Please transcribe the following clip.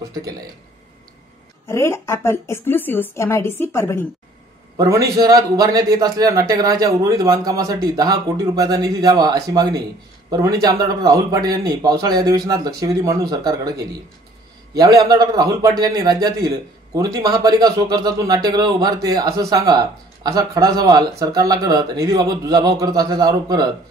स्पष्ट केलं आहे. Red Apple Exclusive, MIDC, Parbhani. Parbhani शहरात उभारण्यात येत असलेल्या नाट्यगृहाच्या उर्वरित बांधकामासाठी 10 कोटी रुपयाचा निधी द्यावा, अशी मागणी परभणीचे आमदार डॉक्टर राहुल पाटील यांनी पावसाळी अधिवेशनात लक्षवेधी मांडून सरकारकडे केली. यावेळी आमदार डॉक्टर राहुल पाटील यांनी राज्यातील कोणती महापालिका स्वखर्चातून नाट्यगृह उभारते असं सांगा, असा खडा सवाल सरकारला करत निधीबाबत दुजाभाव करत असल्याचा आरोप करत.